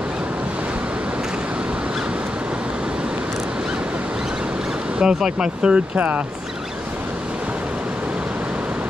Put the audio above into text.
That was like my third cast.